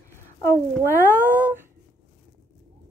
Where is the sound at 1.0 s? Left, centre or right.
Centre.